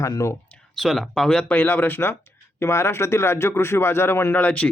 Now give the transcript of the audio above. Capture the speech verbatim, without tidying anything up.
चला पाहूयात पहिला प्रश्न की महाराष्ट्रातील राज्य कृषी बाजार मंडळाची.